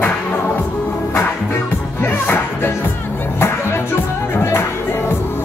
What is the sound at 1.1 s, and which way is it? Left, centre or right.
Music, left.